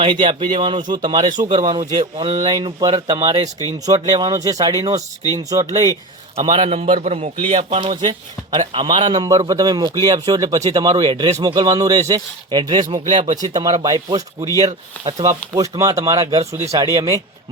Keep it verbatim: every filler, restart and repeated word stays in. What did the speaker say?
માહિતી આપી દેવાનું છું. તમારે શું કરવાનું છે? ઓનલાઈન ઉપર તમારે સ્ક્રીનશોટ લેવાનો છે સાડીનો. સ્ક્રીનશોટ લઈ અમારા નંબર પર મોકલી આપવાનો છે અને અમારા નંબર પર તમે મોકલી આપશો એટલે પછી તમારું એડ્રેસ મોકલવાનું રહેશે. એડ્રેસ મોકલ્યા પછી તમારા by post, courier અથવા પોસ્ટમાં તમારા ઘર સુધી સાડી અમે.